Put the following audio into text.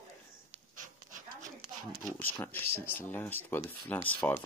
Haven't bought a scratchy since the last, well, the last five.